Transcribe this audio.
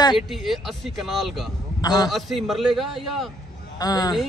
80 कनाल का। हाँ। 80 मरले का या नहीं।